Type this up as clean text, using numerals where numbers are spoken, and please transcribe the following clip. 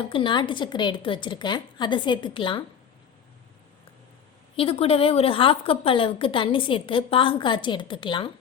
நாட்டு சர்க்கரை எடுத்து வச்சுருக்கேன், அதை சேர்த்துக்கலாம். இது கூடவே ஒரு ஹாஃப் கப் அளவுக்கு தண்ணி சேர்த்து பாகு காய்ச்சி எடுத்துக்கலாம்.